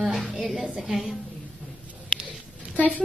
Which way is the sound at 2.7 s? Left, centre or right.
Left.